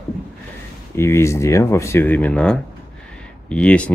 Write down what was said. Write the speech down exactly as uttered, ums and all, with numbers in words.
И везде, во все времена, есть.